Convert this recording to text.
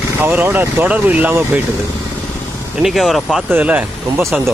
அவரோட தொடர்பு இல்லாமல் போயிட்டுது. இன்றைக்கி அவரை பார்த்ததில் ரொம்ப சந்தோஷம்.